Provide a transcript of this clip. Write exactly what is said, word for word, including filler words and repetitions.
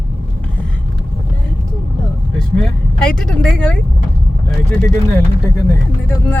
ലക്ഷ്മിയെ. ലൈറ്റിട്ടുണ്ട് നിങ്ങള്? ലൈറ്റ് ഇട്ടിക്കുന്നേ, എല്ലാം ഇട്ടിക്കുന്നേ. എന്നിട്ടൊന്നും.